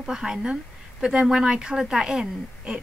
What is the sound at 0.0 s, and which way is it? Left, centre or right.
Speech, centre.